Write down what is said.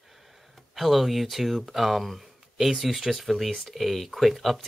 Hello YouTube, ASUS just released a quick update.